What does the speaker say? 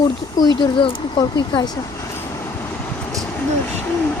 Uydurduğum bir korku hikayesi. Dur şimdi.